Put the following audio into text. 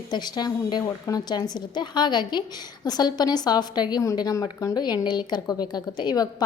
ತಕ್ಷಣ ಉಂಡೆ ಹೊಡ್ಕೊಳೋ ಚಾನ್ಸ್ ಇರುತ್ತೆ. ಹಾಗಾಗಿ ಸ್ವಲ್ಪನೇ ಸಾಫ್ಟಾಗಿ ಉಂಡೆನ ಮಾಡ್ಕೊಂಡು ಎಣ್ಣೆಯಲ್ಲಿ ಕರ್ಕೋಬೇಕಾಗುತ್ತೆ. ಇವಾಗ.